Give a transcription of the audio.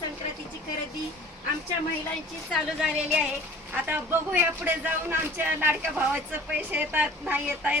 संक्रांतीची खरेदी आमच्या महिलांची चालू झालेली आहे. आता बघूया पुढे जाऊन आमच्या लाडक्या भावाचे पैसे येतात नाही येत आहेत.